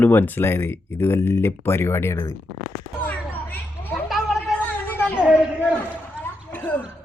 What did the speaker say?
മനസ്സിലായത് ഇത് വലിയ പരിപാടിയാണിത്.